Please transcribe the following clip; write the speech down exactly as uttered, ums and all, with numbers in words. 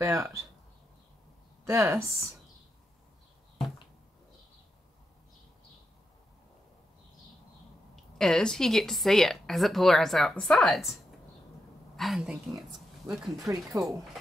About this is you get to see it as it pours out the sides. I'm thinking it's looking pretty cool.